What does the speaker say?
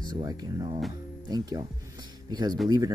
So I can thank y'all. Because believe it or